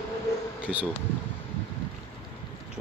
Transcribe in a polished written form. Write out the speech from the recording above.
계속.